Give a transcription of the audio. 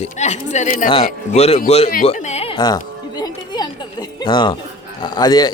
సరే. గొర్రె గొర్రె ఇదేంటిది అంటుంది. అదే.